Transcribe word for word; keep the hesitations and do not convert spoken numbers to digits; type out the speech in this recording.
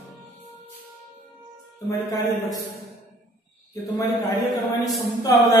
તમારી કાર્યદક્ષતા કે તમારી કાર્ય કરવાની ક્ષમતા વધારે.